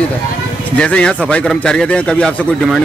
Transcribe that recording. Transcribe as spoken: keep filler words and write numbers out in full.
जैसे यहाँ सफाई कर्मचारी आते हैं, कभी आपसे कोई डिमांड?